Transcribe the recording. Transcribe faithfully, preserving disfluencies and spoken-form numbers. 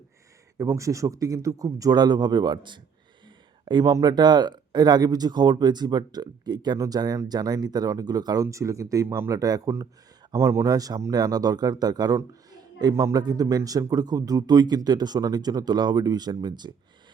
এবং সেই শক্তি কিন্তু খুব জোরালোভাবে বাড়ছে। এই মামলাটা এর আগে পিছিয়ে খবর পেয়েছি, বাট কেন জানায় জানায়নি তার অনেকগুলো কারণ ছিল, কিন্তু এই মামলাটা এখন আমার মনে হয় সামনে আনা দরকার। তার কারণ এই মামলা কিন্তু মেনশন করে খুব দ্রুতই কিন্তু এটা শুনানির জন্য তোলা হবে ডিভিশন বেঞ্চে।